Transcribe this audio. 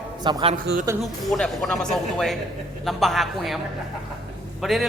สำคัญคือตึงหื้อกูเนี่ยเป๋นคนเอามาส่งตวย ลำบากกูแหม บ่ได้